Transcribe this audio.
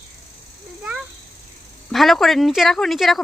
ভালো করে নিচে রাখো, নিচে রাখো।